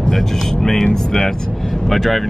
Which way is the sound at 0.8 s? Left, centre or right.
Centre.